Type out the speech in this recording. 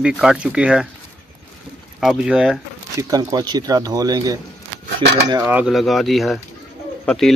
भी काट चुकी है। अब जो है चिकन को अच्छी तरह धो लेंगे। चूल्हे में आग लगा दी है। पतीले।